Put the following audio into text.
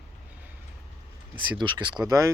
Сідушки складаються.